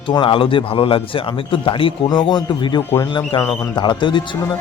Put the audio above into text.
তোমার আলো দিয়ে ভালো লাগছে। আমি একটু দাঁড়িয়ে কোনো রকম একটু ভিডিও করে নিলাম, কারণ ওখানে দাঁড়াতেও দিচ্ছিল না।